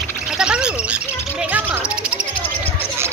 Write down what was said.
Patah bahu. Ambil gambar.